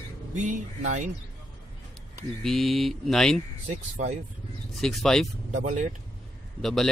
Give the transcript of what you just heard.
B9 B9 65 65 88।